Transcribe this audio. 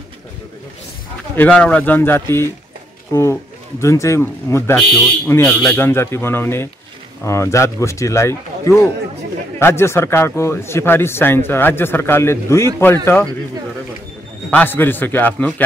11वटा जनजातिको जुन चाहिँ मुद्दा थियो, उनीहरूलाई जनजाति बनाउने जात गोष्ठीलाई त्यो राज्य सरकारको सिफारिस चाहिन्छ। राज्य सरकारले दुईपल्ट पास गरिसक्यो आफ्नो।